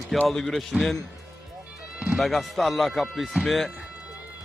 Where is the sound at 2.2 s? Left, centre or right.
Centre.